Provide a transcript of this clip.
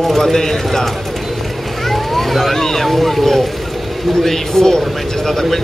Nuova Delta, dalla linea molto cuneiforme, c'è stata quel